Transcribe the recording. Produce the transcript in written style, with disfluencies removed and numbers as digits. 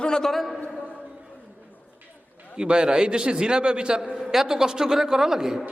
ঘটনা ধরেন কি ভাইরা, এই দেশে জিনা ব্যভিচার এত কষ্ট করে করা লাগে?